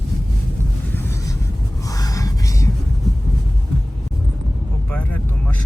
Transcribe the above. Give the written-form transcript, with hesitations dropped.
Попереду машина.